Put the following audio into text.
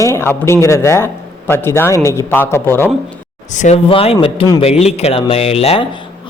அப்படிங்கிறத பற்றி தான் இன்றைக்கி பார்க்க போகிறோம். செவ்வாய் மற்றும் வெள்ளிக்கிழமையில்.